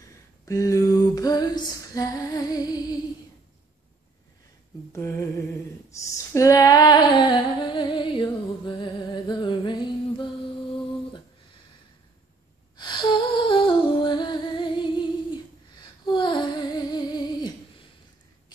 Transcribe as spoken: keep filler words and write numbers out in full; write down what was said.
Bluebirds fly, birds fly over the rainbow. Oh, why, why?